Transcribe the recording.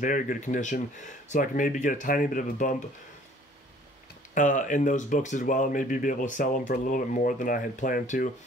Very good condition, so I can maybe get a tiny bit of a bump in those books as well, and maybe be able to sell them for a little bit more than I had planned to.